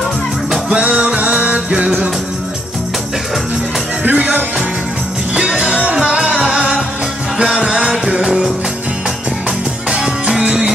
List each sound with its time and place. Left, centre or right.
0.7 s music: right
4.0 s music: right
5.6 s music: right
9.8 s music: right